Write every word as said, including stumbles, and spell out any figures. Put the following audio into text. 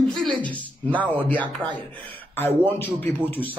Villages. Now they are crying. I want you people to.